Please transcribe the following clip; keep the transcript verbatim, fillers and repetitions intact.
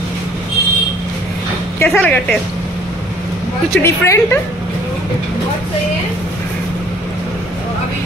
कैसा लगा टेस्ट? कुछ डिफरेंट? बहुत सही है। अभी।